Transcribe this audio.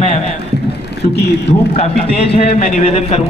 मैं चूंकि धूप काफी तेज है, मैं निवेदन करूंगा।